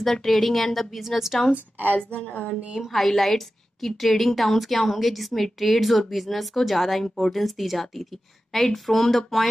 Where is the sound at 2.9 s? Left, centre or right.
Centre.